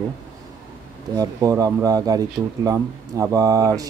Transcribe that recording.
তারপর আমরা গাড়িতে উঠলাম আবার।